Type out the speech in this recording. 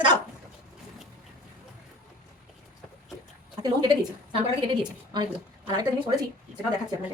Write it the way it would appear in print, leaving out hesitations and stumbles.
দাও। আজকে লোম কেটে দিয়েছি, স্নান করার আগে কেটে দিয়েছি অনেকগুলো। আর আরেকটা জিনিস করেছি, সেটাও দেখাচ্ছি আপনাকে।